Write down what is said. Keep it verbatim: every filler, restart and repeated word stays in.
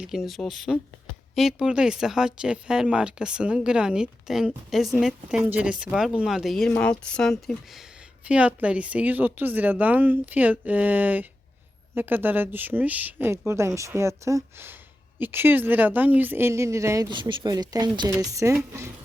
Bilginiz olsun. Evet, burada ise Haccefer markasının granit ten, ezmet tenceresi var. Bunlar da yirmi altı santim. Fiyatları ise yüz otuz liradan fiyat, e, ne kadara düşmüş? Evet, buradaymış fiyatı. iki yüz liradan yüz elli liraya düşmüş böyle tenceresi.